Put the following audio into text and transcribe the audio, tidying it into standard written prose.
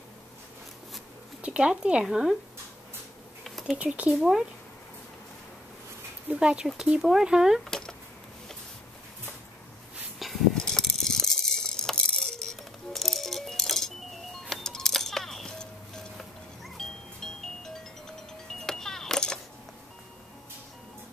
What you got there, huh? Get your keyboard? You got your keyboard, huh?